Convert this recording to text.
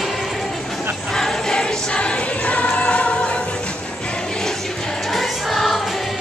Have a very shiny nose, and if you ever saw.